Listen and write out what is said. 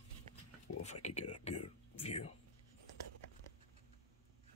Well, if I could get a good view.